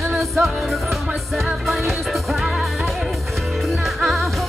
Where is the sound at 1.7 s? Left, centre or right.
Centre.